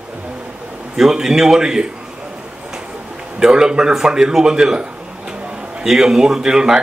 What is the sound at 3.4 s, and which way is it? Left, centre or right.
Speech, centre.